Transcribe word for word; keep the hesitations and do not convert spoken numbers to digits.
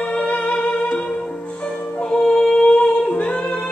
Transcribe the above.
O.